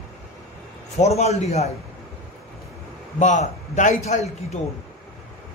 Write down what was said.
Formaldehyde বা diethyl ketone.